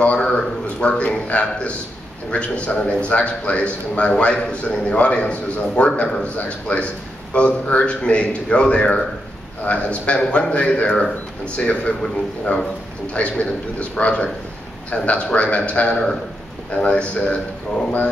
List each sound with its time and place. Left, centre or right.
0.2 s a man's voice: left
13.1 s a man's voice: left